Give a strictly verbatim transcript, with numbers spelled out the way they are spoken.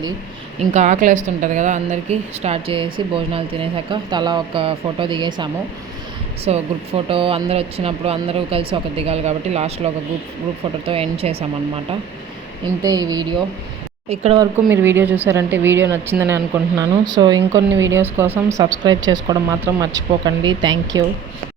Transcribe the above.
ఇంకా ఆకలేస్తుంటుంది కదా అందరికీ. స్టార్ట్ చేసి భోజనాలు తినేసాక తలా ఒక ఫోటో దిగేసాము. So group photo అందరూ వచ్చినప్పుడు అందరూ కలిసి ఒక దిగాలి కాబట్టి లాస్ట్లో ఒక గ్రూప్ గ్రూప్ ఫోటోతో ఎండ్ చేసామన్నమాట. ఇంతే ఈ వీడియో. ఇక్కడ వరకు మీరు వీడియో చూసారంటే వీడియో నచ్చిందని అనుకుంటున్నాను. సో ఇంకొన్ని వీడియోస్ కోసం సబ్స్క్రైబ్ చేసుకోవడం మాత్రం మర్చిపోకండి. Thank you.